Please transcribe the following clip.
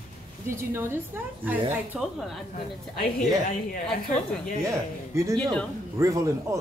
Did you notice that? Yeah. I told her I'm gonna. I hear, I hear. I told her. Yeah. You do know. Revel in all.